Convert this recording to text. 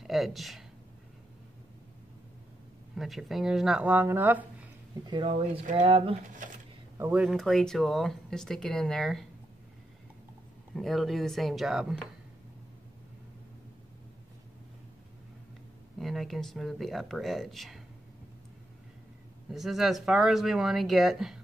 edge. And if your finger's not long enough, you could always grab a wooden clay tool to stick it in there, and it'll do the same job. And I can smooth the upper edge. This is as far as we want to get.